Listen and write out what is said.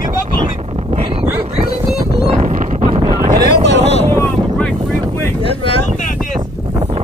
Give up on him. That ain't right, really, man, boy. That elbow, huh? Right, real quick. That's right. Come on now, Jesse.